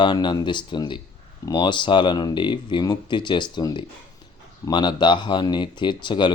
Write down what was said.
అందిస్తుంది, మోసాల నుండి విముక్తి చేస్తుంది, మన దాహాన్ని తీర్చగలుగుతుంది.